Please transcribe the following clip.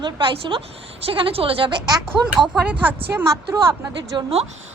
Price ছিল সেখানে চলে যাবে। এখন অফারে থাকছে মাত্র আপনাদের জন্য।